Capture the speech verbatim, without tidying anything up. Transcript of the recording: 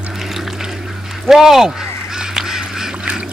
Wow.